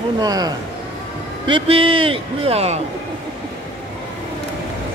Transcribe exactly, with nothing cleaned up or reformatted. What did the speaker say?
Uno. Pipi, cuidado.